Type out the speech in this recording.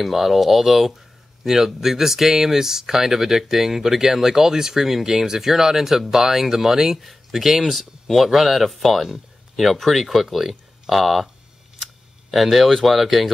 Model, although, you know, this game is kind of addicting, but again, like all these freemium games, if you're not into buying the money, the games run out of fun, you know, pretty quickly. And they always wind up getting